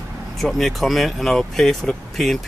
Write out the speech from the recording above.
Drop me a comment and I'll pay for the PNP.